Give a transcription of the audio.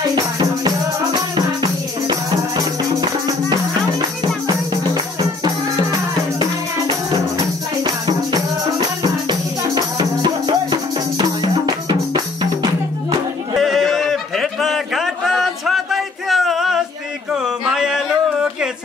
भेटघाट छँदै थियो अस्तिको मायालु के।